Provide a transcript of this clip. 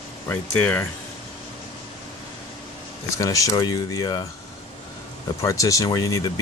Right there, it's going to show you the partition where you need to be.